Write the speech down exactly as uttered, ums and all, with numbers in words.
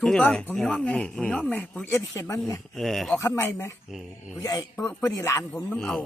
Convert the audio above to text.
ถูกต้องผมยอมไงผมยอมไงผมเอ็ดเสร็จมันไง เออ ผมเอาขั้นใหม่ไหม อืมอืม ผมจะไอ้พอดีหลานผมมันเอา